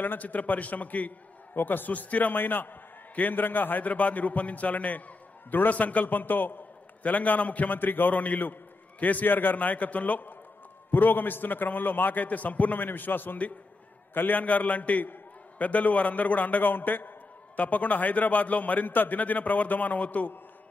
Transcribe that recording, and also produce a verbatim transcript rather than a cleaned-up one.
చలనచిత్ర పరిశ్రమకి ఒక సుస్థిరమైన కేంద్రంగా హైదరాబాద్ని రూపొందించాలనే దృఢ సంకల్పంతో తెలంగాణ ముఖ్యమంత్రి గౌరవనీయులు కేసీఆర్ గారి నాయకత్వంలో పురోగమిస్తున్న క్రమంలో మాకైతే సంపూర్ణమైన విశ్వాసం ఉంది. కళ్యాణ్ గారు లాంటి పెద్దలు వారందరూ కూడా అండగా ఉంటే తప్పకుండా హైదరాబాద్లో మరింత దినదిన ప్రవర్ధమానం అవుతూ.